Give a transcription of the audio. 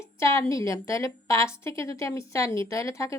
4 নিলাম, তাহলে 5 থেকে যদি আমি 4 নিই তাহলে থাকে।